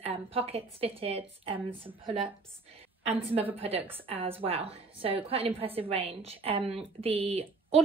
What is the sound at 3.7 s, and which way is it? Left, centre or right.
Speech, centre.